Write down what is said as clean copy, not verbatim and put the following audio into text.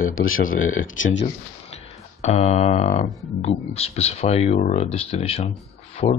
Pressure exchanger. Specify your destination. For